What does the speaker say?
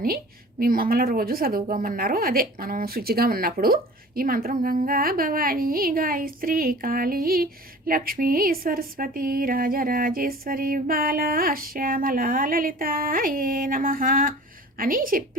అని మేము మమ్మల్ని రోజు చదువుకోమన్నారు. అదే మనం శుచిగా ఉన్నప్పుడు ఈ మంత్రం గంగా భవానీ గాయత్రి కాళీ లక్ష్మీ సరస్వతి రాజరాజేశ్వరి బాలా శ్యామలా లలితాయే నమః అని చెప్పి.